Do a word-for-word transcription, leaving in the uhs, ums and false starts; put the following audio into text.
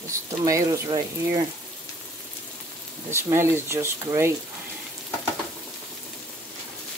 These tomatoes right here. The smell is just great.